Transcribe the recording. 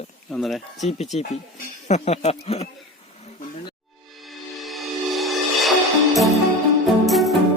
ಅಂದ್ರೆ? ಚೀಪಿ ಚೀಪಿ.